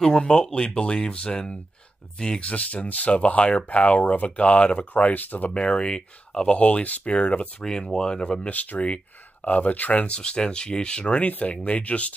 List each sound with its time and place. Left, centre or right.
0.0 s speech: centre
2.5 s speech: left
5.5 s speech: centre
8.5 s speech: left